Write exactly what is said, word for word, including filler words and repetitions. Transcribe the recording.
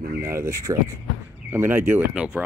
In and out of this truck. I mean, I do it, no problem.